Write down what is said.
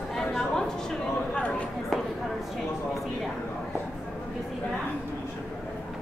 And I want to show you the color. You can see the colors change. You see that? You see that?